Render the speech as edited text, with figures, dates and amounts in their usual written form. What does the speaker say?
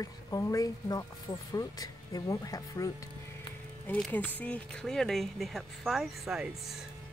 Only not for fruit. They won't have fruit. And you can see clearly they have five sides.